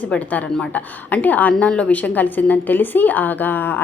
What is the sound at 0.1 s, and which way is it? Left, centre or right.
A woman's voice, centre.